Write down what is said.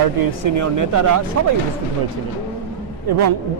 পার্টির সিনিয়র নেতারা সবাই উপস্থিত হয়েছিলেন এবং